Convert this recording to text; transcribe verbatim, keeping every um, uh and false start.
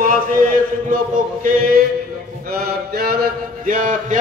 মাসে শুক্লপক্ষে।